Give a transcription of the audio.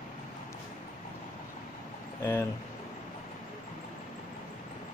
And.